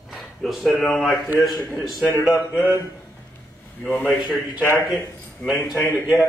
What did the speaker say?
You'll set it on like this, you get it centered up good. You want to make sure you tack it, maintain a gap.